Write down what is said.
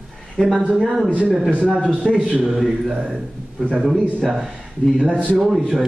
E manzoniano mi sembra il personaggio stesso, il protagonista di Illazioni, cioè